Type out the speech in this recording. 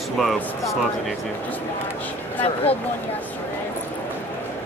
Slope. Slope's an easy. Just watch. And I pulled one yesterday.